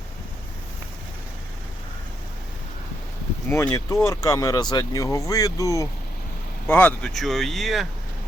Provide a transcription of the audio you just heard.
Монітор, камера заднього виду. Багато тут чого є.